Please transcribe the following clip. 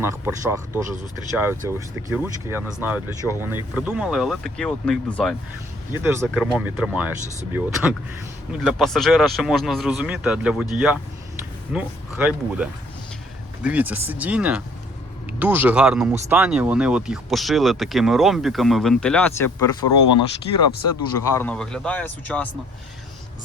Поршах теж зустрічаються ось такі ручки. Я не знаю, для чого вони їх придумали, але такий от у них дизайн. Їдеш за кермом і тримаєшся собі отак. Ну, для пасажира ще можна зрозуміти, а для водія, ну, хай буде. Дивіться, сидіння в дуже гарному стані. Вони от їх пошили такими ромбіками, вентиляція, перфорована шкіра, все дуже гарно виглядає сучасно.